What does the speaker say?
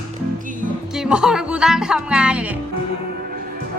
กี่โมงกูตั้งทำงานอยู่เนี่ย